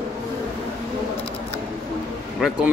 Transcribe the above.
Recommend.